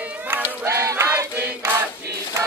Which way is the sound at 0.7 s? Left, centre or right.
Right.